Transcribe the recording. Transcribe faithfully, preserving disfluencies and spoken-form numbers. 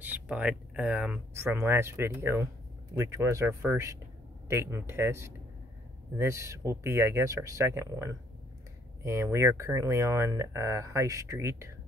Spot um, from last video, which was our first Dayton test. This will be, I guess, our second one. And we are currently on uh, High Street.